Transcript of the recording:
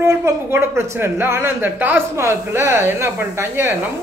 Petrol pump கூட பிரச்சனை இல்லை. ஆனால் இந்த டாஸ்மாக்கில் என்ன பண்ணிட்டாங்க, நம்ம